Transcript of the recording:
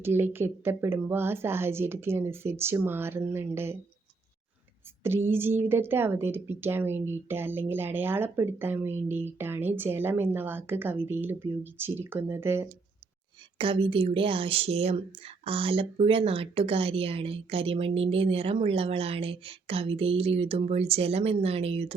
വീട്ടിലേക്ക് എത്തപ്പെടുമ്പോൾ ആ സാഹചര്യത്തിനനുസരിച്ച് മാറുന്നുണ്ട്. സ്ത്രീ ജീവിതത്തെ അവതരിപ്പിക്കാൻ വേണ്ടിയിട്ട് അല്ലെങ്കിൽ അടയാളപ്പെടുത്താൻ വേണ്ടിയിട്ടാണ് ജലം എന്ന വാക്ക് കവിതയിൽ ഉപയോഗിച്ചിരിക്കുന്നത്. കവിതയുടെ ആശയം: ആലപ്പുഴ നാട്ടുകാരിയാണ്, കരിമണ്ണിന്റെ നിറമുള്ളവളാണ്. കവിതയിൽ എഴുതുമ്പോൾ ജലമെന്നാണ് എഴുതുന്നത്.